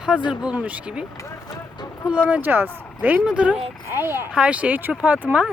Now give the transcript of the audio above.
Hazır bulmuş gibi kullanacağız. Değil mi Duru? Evet. Her şeyi çöpe atma.